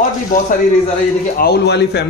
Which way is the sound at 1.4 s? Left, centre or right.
Left.